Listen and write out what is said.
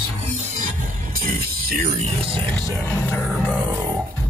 To Sirius XM Turbo.